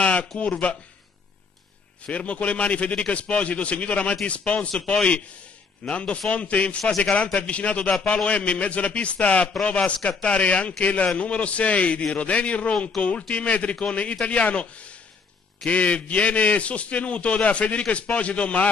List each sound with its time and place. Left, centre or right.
0.0 s a sound: left
0.4 s a man's voice: left
2.0 s a man's voice: left
9.5 s a man's voice: centre